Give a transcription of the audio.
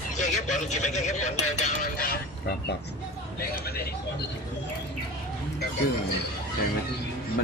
ครับ ครับ ซึ่ง ใช่ไหม